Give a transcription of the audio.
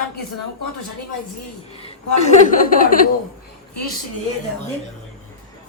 কিছু না, কত শাড়ি পাইছি, করবো ইস রে, দাও।